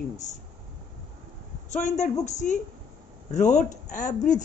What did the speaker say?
So in that book she wrote everything.